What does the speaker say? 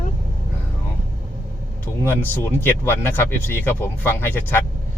เอาถุงเงิน07วันนะครับ FC ครับผมฟังให้ชัด